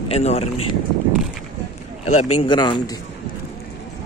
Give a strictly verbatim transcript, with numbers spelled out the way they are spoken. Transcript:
Enorme. Ela é bem grande.